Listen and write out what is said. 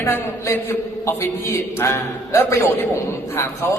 นั่งเล่นที่ออฟฟิศพี่ แล้วประโยคที่ผมถามเขา